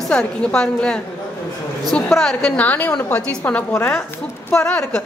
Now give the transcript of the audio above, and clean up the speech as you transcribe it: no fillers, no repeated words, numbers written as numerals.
இருக்கு. இங்கே பாருங்களேன், சூப்பராக இருக்குது. நானே ஒன்று பர்ச்சேஸ் பண்ண போகிறேன். சூப்பராக இருக்குது.